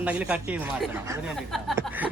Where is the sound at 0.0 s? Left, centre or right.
Centre.